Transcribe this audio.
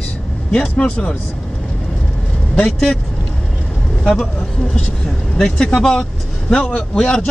Yes, mercenaries. They take about now we are.